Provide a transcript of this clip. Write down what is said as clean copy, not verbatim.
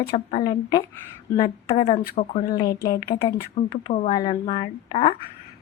చెప్పాలంటే మెత్తగా దంచుకోకుండా లైట్ లైట్గా దంచుకుంటూ పోవాలన్నమాట.